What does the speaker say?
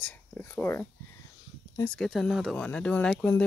before. Let's get another one. I don't like when